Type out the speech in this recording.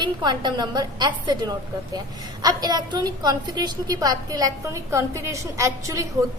Quantum number S से denote करते हैं। अब इलेक्ट्रॉनिक कॉन्फ़िगरेशन की बात करें, electronic configuration actually होती